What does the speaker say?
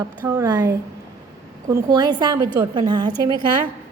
เท่าไหร่ คุณครูให้สร้างเป็นโจทย์ปัญหาใช่ไหมคะ?